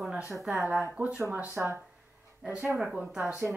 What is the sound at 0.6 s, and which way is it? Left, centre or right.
Speech, right.